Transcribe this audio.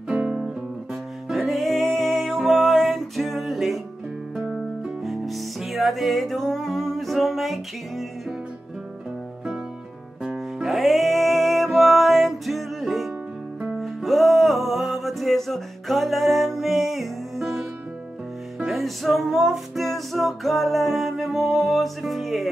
Men jeg er jo bare en tulling. De sier at jeg er dum som ei ku. Jeg er bare en tulling. Og av og til så kaller de meg u. Men som ofte så kaller de meg måsefjes.